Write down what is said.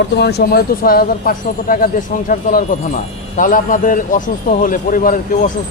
বর্তমান সময়ে তো ৬,৫০০ টাকা দিয়ে সংসার চলার কথা না, তাহলে আপনাদের অসুস্থ হলে, পরিবারের কেউ অসুস্থ